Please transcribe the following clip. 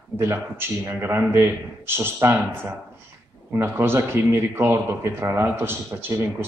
della cucina, grande sostanza. Una cosa che mi ricordo che tra l'altro si faceva in questo